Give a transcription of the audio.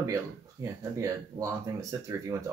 That'd be a long thing to sit through if you went to